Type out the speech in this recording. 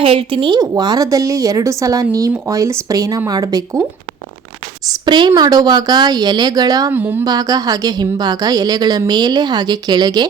ಹೇಳ್ತೀನಿ, ವಾರದಲ್ಲಿ 2 ಸಲ ನೀಮ್ ಆಯಿಲ್ ಸ್ಪ್ರೇನ ಮಾಡಬೇಕು. ಸ್ಪ್ರೇ ಮಾಡುವಾಗ ಎಲೆಗಳ ಮುಂಭಾಗ ಹಾಗೆ ಹಿಂಭಾಗ, ಎಲೆಗಳ ಮೇಲೆ ಹಾಗೆ ಕೆಳಗೆ.